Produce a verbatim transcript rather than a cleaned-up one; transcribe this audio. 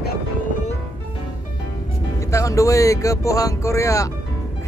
Kita on the way ke Pohang, Korea.